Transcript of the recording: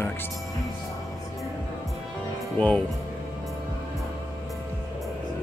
Next. Whoa.